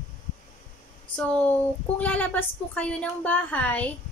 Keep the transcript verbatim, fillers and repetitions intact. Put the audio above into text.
So, kung lalabas po kayo ng bahay,